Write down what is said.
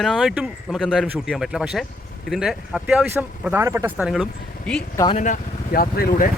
മുഴുവനായിട്ടും നമുക്ക് എന്തായാലും ഷൂട്ട് ചെയ്യാൻ പറ്റില്ല. പക്ഷേ ഇതിന്റെ അത്യാവശ്യം പ്രധാനപ്പെട്ട സ്ഥലങ്ങളും ഈ കാനന യാത്രയിലൂടെ.